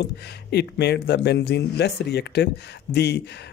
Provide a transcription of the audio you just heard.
It made the benzene less reactive. The